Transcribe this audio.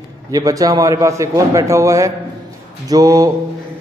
ये बच्चा हमारे पास एक और बैठा हुआ है जो।